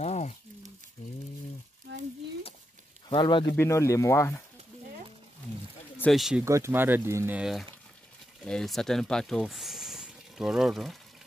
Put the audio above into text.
Walwa gibino limo. So she got married in a certain part of Tororo.